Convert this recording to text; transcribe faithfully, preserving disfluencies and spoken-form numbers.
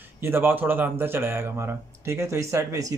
ये दबाव थोड़ा सा अंदर चला जाएगा हमारा, ठीक है। तो इस साइड पे इसी।